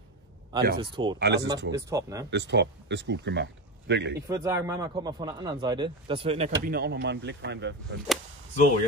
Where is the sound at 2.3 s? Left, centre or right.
Right.